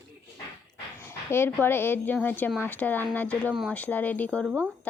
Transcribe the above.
এরপরে এর হচ্ছে মাছটা রান্নার জন্য মশলা রেডি করব।